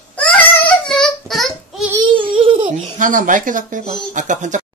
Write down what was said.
응, 하나 마이크 잡고 해봐. 아까 반짝.